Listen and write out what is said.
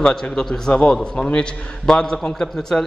Jak do tych zawodów. Mamy mieć bardzo konkretny cel.